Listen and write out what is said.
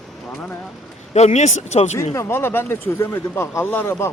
Bana ne ya? Ya niye çalışmıyor? Bilmiyorum valla, ben de çözemedim. Bak Allah bak.